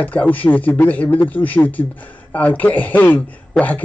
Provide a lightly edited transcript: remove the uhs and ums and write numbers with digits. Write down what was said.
U sheegtid, bidix iyo midigta u sheegtid, aan ka ahayn waxa.